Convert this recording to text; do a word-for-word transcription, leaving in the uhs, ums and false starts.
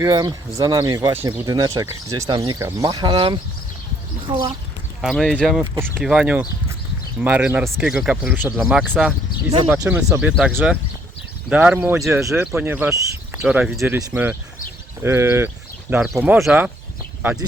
Mówiłem, za nami właśnie budyneczek, gdzieś tam Nika macha nam, Machała. A my idziemy w poszukiwaniu marynarskiego kapelusza dla Maxa i zobaczymy sobie także Dar Młodzieży, ponieważ wczoraj widzieliśmy yy, Dar Pomorza, a dziś.